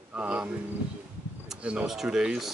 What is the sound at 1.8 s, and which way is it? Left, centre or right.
Speech, centre.